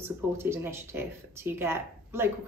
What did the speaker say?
Supported initiative to get local